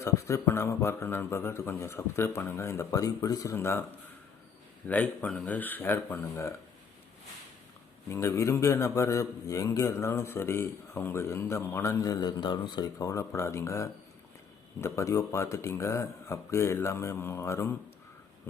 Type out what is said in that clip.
Subscribe பண்ணாமல் பார்க்குற நண்பர்கள் கொஞ்சம் சப்ஸ்கிரைப் பண்ணுங்கள். இந்த பதிவு பிடிச்சிருந்தா லைக் பண்ணுங்கள், ஷேர் பண்ணுங்கள். நீங்கள் விரும்பிய நபர் எங்கே இருந்தாலும் சரி, அவங்க எந்த மனநிலையில் இருந்தாலும் சரி, கவலைப்படாதீங்க. இந்த பதிவை பார்த்துட்டீங்க, அப்படியே எல்லாமே மாறும்.